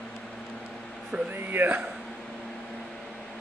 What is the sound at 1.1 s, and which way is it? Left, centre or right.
Speech, right.